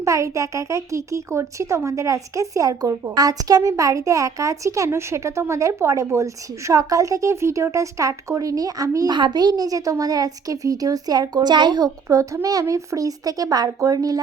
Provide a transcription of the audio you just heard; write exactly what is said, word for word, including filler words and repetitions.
বাড়িতে একা একা কি কি করছি তোমাদের আজকে শেয়ার করব। আজকে আমি বাড়িতে একা আছি কেন সেটা তোমাদের পরে বলছি। সকাল থেকে ভিডিওটা স্টার্ট করিনি, আমি ভাবেইনি যে তোমাদের আজকে ভিডিও শেয়ার করব। যাই হোক, প্রথমে আমি ফ্রিজ থেকে বার করে নিলাম।